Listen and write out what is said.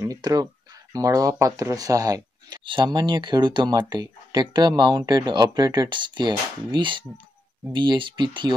મિત્ર, મળવાપાત્ર સહાય. સામાન્ય ખેડૂતો માટે tractor mounted operated sprayer 20 બીએચપીથી.